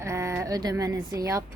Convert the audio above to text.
Ödemenizi yap.